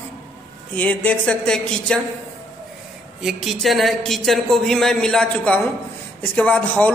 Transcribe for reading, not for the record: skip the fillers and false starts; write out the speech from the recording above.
ये देख सकते हैं किचन, ये किचन है, किचन को भी मैं मिला चुका हूँ। इसके बाद हॉल।